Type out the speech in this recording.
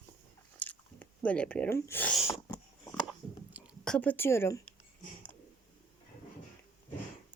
Böyle yapıyorum. Kapatıyorum.